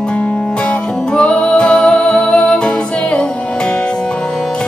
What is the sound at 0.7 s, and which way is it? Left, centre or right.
Music, centre.